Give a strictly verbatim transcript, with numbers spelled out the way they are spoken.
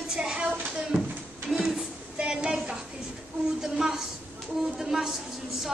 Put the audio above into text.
To help them move their leg up is all the mus- all the muscles inside.